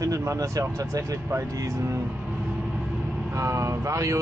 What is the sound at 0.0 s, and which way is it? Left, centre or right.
Speech, right.